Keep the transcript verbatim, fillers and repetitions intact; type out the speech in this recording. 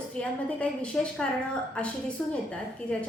स्त्रियांमध्ये काही विशेष कारणं अशी दिसून येतात की ज्याच्या.